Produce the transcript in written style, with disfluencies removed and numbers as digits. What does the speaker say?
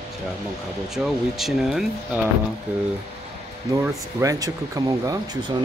자, 한번 가보죠. 위치는 그 North Rancho Cucamonga, 주소는.